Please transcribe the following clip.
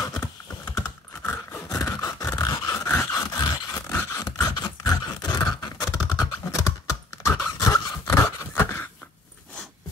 (no speech)